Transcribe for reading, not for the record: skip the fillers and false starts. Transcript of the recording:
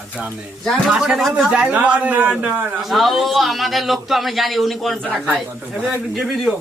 জানে। ও আমাদের লোক তো আমরা জানি উনি কোন কটা খায়। গ্রেভি দিও।